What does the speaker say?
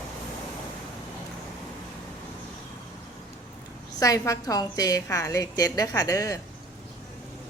ใส่ฟักทองเจค่ะ เลข7เด้อค่ะเด้อ